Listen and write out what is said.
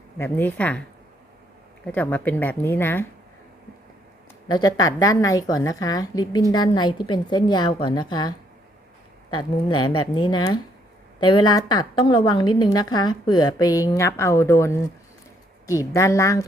แบบนี้ค่ะ ก็จะออกมาเป็นแบบนี้นะ เราจะตัดด้านในก่อนนะคะ ริบบิ้นด้านในที่เป็นเส้นยาวก่อนนะคะ ตัดมุมแหลมแบบนี้นะ แต่เวลาตัดต้องระวังนิดนึงนะคะ เผื่อไปงับเอาโดน กลีบด้านล่าง